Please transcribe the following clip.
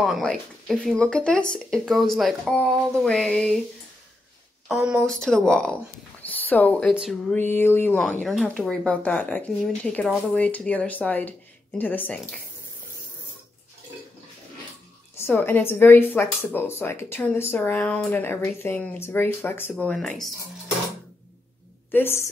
Like, if you look at this, it goes like all the way almost to the wall. So it's really long. You don't have to worry about that. I can even take it all the way to the other side into the sink. So, and it's very flexible, so I could turn this around and everything. It's very flexible and nice. This